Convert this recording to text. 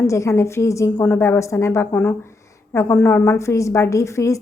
যেখানে ফ্রিজিং কোনো ব্যবস্থা নেই বা কোনো রকম নর্মাল ফ্রিজ বা ডিপ ফ্রিজ।